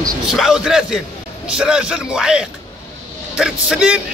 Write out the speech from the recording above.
37. Nec raǧel muɛiq. 3 snin.